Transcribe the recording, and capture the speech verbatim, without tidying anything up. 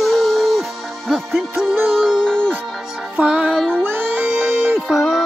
Nothing to lose. Far away, far.